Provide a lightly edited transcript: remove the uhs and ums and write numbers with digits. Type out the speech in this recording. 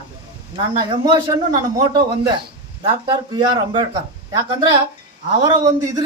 ನನ್ನ ಎಮೋಷನ್ನು, ನನ್ನ ಮೋಟೋ ಒಂದೇ, doctor BR Ambedkar. ಯಾಕಂದರೆ ಅವರ ಒಂದು.